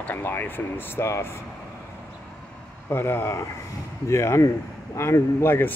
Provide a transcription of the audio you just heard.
fucking life and stuff. But yeah, I'm like I